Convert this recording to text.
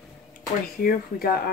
Right here we got